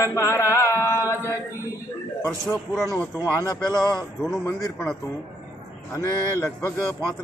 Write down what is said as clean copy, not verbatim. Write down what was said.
મહારાજ કી. વર્ષો પુરાણું હતું. આના પહેલાં જૂનું મંદિર પણ હતું અને લગભગ 35.